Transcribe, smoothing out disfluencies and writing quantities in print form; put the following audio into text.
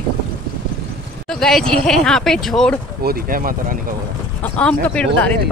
तो गाइस ये है यहाँ पे झोड़, वो दिखा है माता रानी का वो आम का पेड़ बता रहे थे।